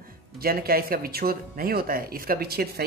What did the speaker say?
जन क्या इसका विच्छेद नहीं होता है? इसका विच्छेद सही।